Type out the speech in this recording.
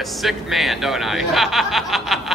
A sick man, don't I?